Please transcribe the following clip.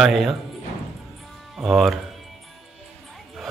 है यहाँ। और।